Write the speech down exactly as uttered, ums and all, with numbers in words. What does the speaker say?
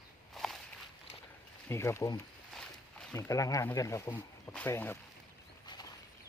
นี่ครับผม นี่กำลังงามเหมือนกันครับผมบักแตงครับ